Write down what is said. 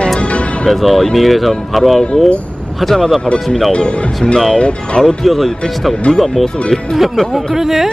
그래서 immigration 바로 하고 하자마자 바로 짐이 나오더라고요. 짐 나오고 바로 뛰어서 이제 택시 타고 물도 안 먹었어 우리. 어, 그러네.